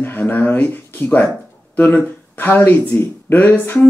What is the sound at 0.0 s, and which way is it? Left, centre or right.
Speech, left.